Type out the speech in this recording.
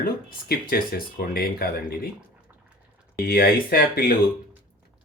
Skip చేసేసుకోండి, ఏం కాదండి ఇది. ఈ ఐస్ యాపిల్.